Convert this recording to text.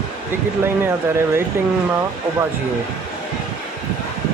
Ticket લઈને અત્યારે વેઇટિંગમાં ઊભા છીએ.